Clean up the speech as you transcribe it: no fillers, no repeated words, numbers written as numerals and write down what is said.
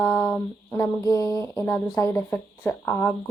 ನಮಗೆ ಏನಾದರೂ side effects.